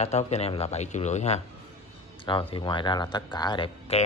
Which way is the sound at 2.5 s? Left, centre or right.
Centre.